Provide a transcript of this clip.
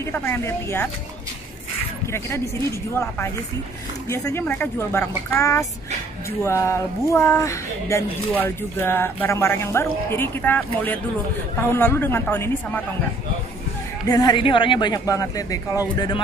Kita pengen lihat-lihat kira-kira di sini dijual apa aja sih. Biasanya mereka jual barang bekas, jual buah, dan jual juga barang-barang yang baru. Jadi kita mau lihat dulu tahun lalu dengan tahun ini sama atau enggak. Dan hari ini orangnya banyak banget, lihat deh. Kalau udah ada.